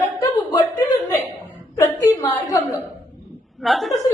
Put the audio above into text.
రక్తపు బొట్టులున్నాయి ప్రతి మార్గంలో. రక్తసు.